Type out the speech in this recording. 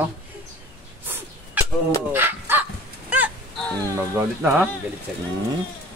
Magalit na ha. Galit siya.